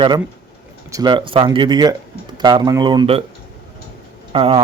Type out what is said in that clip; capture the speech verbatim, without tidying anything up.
നമസ്കാരം. ചില സാങ്കേതിക കാരണങ്ങൾ കൊണ്ട്.